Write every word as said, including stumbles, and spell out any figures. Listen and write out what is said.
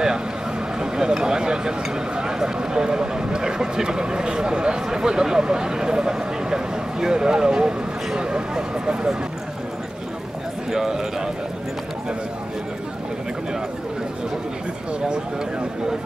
Ja. Da kommt jemand. Hier, da, da oben. Ja, äh, da, da. Also dann kommt ja Liste raus, ne? Und, äh,